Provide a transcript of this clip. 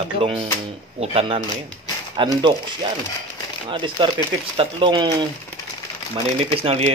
Tatlong utanan na yan. Andok's yan. Mga diskarte tips, tatlong maninipis na.